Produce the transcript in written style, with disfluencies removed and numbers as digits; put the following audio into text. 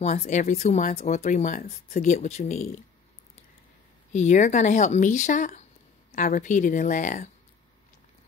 Once every 2 months or 3 months to get what you need. You're going to help me shop? I repeated and laughed.